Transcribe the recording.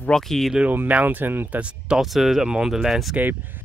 Rocky little mountain that's dotted among the landscape.